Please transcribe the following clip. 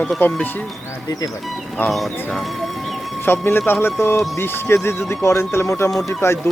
মতো কম বেশি? হ্যাঁ, দিতে পারি। আচ্ছা, সব মিলে তাহলে তো 20 কেজি যদি করেন তাহলে মোটামুটি প্রায়।